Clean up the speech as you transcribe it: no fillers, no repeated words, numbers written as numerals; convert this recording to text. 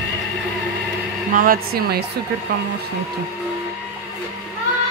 Молодцы мои супер помощники.